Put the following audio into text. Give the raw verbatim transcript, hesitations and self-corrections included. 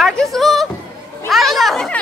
আর কিছু? আরো দাও।